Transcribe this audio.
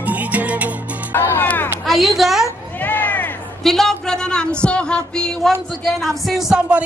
Are you there? Yes. Beloved brethren, I'm so happy. Once again, I've seen somebody.